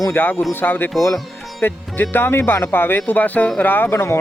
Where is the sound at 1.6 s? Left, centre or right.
Left.